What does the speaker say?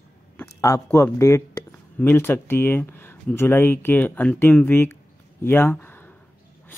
आपको अपडेट मिल सकती है जुलाई के अंतिम वीक या।